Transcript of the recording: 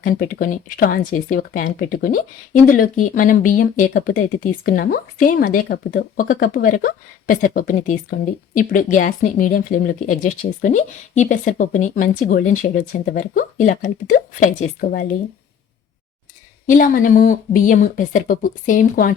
పక్కన పెట్టుకొని stove on చేసి ఒక ప్యాన్ పెట్టుకుని ఇందులోకి మనం బియ్యం ఏ కప్పుతో అయితే తీసుకున్నామో సేమ్ అదే కప్పుతో ఒక కప్పు వరకు పెసరపప్పుని తీసుకోండి. ఇప్పుడు గ్యాస్ని మీడియం ఫ్లేమ్లోకి అడ్జస్ట్ చేసుకుని ఈ పెసరపప్పుని మంచి గోల్డెన్ షేడ్ వచ్చేంత వరకు ఇలా కలుపుతూ ఫ్రై చేసుకోవాలి. ఇలా మనము బియ్యము పెసరపప్పు సేమ్ క్వాంటిటీ.